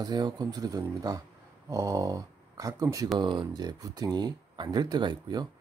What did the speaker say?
안녕하세요. 컴스리존입니다. 가끔씩은 이제 부팅이 안 될 때가 있고요.